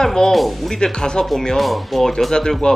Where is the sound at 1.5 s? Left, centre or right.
Centre.